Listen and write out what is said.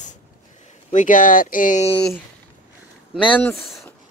We got a men's.